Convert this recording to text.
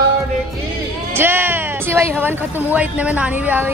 जय। भाई हवन खत्म हुआ, इतने में नानी भी आ गई।